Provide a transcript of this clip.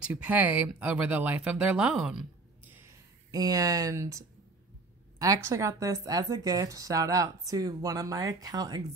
To pay over the life of their loan. And I actually got this as a gift. Shout out to one of my account